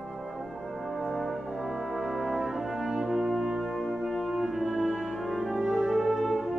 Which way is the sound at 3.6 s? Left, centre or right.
Centre.